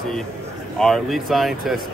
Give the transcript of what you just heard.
Our lead scientist,